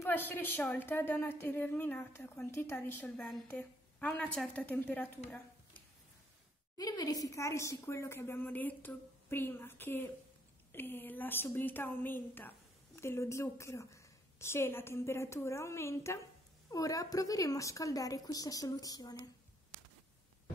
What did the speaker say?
Può essere sciolta da una determinata quantità di solvente a una certa temperatura. Per verificare se quello che abbiamo detto prima, che la solubilità aumenta dello zucchero se la temperatura aumenta, ora proveremo a scaldare questa soluzione.